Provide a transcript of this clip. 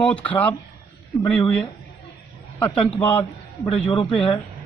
बहुत ख़राब बनी हुई है, आतंकवाद बड़े जोरों पे है।